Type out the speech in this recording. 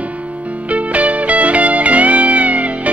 (no speech)